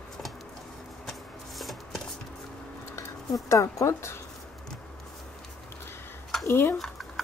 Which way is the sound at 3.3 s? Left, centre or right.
Left.